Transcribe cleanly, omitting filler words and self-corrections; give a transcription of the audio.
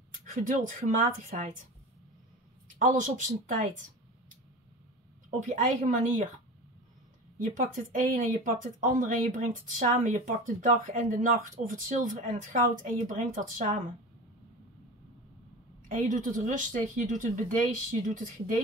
Geduld, gematigdheid. Alles op zijn tijd. Op je eigen manier. Je pakt het een en je pakt het ander en je brengt het samen. Je pakt de dag en de nacht of het zilver en het goud en je brengt dat samen. En je doet het rustig, je doet het bedeesd, je doet het.